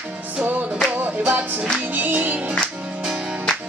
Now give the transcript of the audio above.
その声はついに。